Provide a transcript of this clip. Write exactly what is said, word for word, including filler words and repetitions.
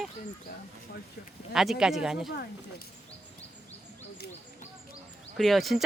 그러니까. 아직까지가 아니라. 그래요, 진짜.